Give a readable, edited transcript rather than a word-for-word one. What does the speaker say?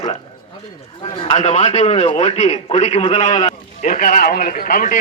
அந்த மாட்டை ஓட்டி கொடிக்கு முதலாவது இருக்காரா? அவங்களுக்கு கமிட்டி.